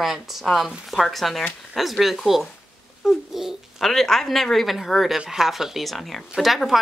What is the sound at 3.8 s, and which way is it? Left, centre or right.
Speech, centre.